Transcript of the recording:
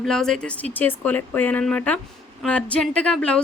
Blouse అయితే stitch చేసుకోలేకపోయాను అనమాట. అర్జెంటుగా బ్లౌజ్.